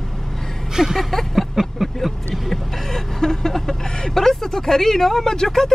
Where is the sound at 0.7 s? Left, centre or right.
Centre.